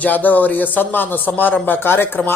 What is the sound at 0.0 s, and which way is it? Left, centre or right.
Speech, left.